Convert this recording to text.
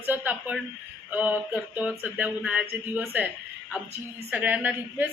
बचत आपण करतो. सध्या उन्हाळ्याचे दिवस आहे. आमची सगळ्यांना रिक्वेस्ट.